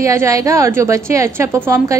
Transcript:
दिया जाएगा और जो बच्चे अच्छा परफॉर्म करें।